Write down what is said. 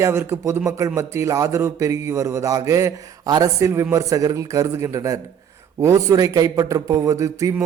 பொதுமக்கள் மத்தியில் ஆதரவு பெருகி வருவதாக அரசியல் விமர்சகர்கள் கருதுகின்றனர். ஓசூரை கைப்பற்றப் போவது.